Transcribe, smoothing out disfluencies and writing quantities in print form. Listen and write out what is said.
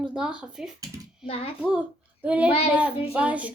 Daha hafif. Var. Bu böyle Bayağı üstün şey.